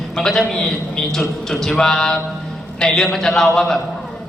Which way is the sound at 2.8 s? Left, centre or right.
Centre.